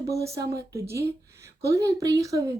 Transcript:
Були саме тоді, коли він приїхав.